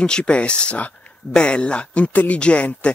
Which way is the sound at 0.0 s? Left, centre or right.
Centre.